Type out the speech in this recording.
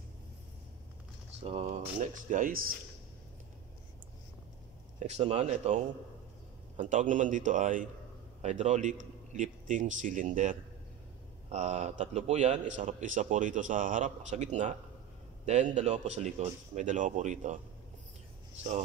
So next guys. Next naman, itong ang tawag naman dito ay hydraulic lifting cylinder. Tatlo po yan, isa po rito sa harap, sa gitna, then dalawa po sa likod. May dalawa po rito. So